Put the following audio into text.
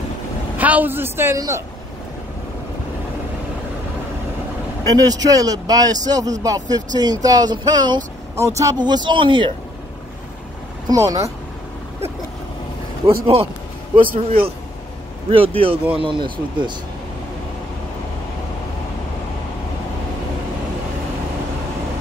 How is this standing up? And this trailer by itself is about 15,000 pounds on top of what's on here. Come on now. What's going? What's the real deal going on this with this?